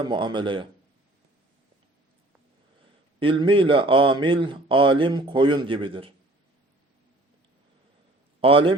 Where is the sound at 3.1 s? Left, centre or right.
Right.